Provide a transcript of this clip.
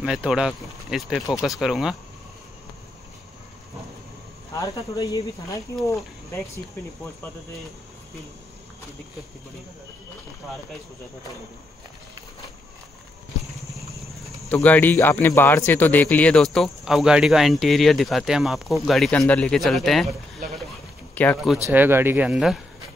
मैं थोड़ा इस पर फोकस करूँगा। थार का थोड़ा ये भी था ना कि वो बैक सीट पे नहीं पहुंच पाते थे, फिर ये दिक्कत थी बड़ी, तो थार का ही सोचा था पहले तो। तो गाड़ी आपने बाहर से तो देख ली है दोस्तों, अब गाड़ी का इंटीरियर दिखाते हैं हम आपको। गाड़ी के अंदर लेके चलते हैं, क्या कुछ है गाड़ी के अंदर।